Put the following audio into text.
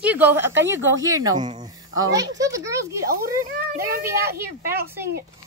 Can you go here? No. Oh. Wait until the girls get older. They're gonna be out here bouncing.